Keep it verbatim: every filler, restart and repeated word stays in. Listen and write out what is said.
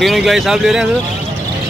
क्या हिसाब ले रहे हैं सर?